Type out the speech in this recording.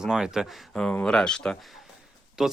Знаєте, решта. То.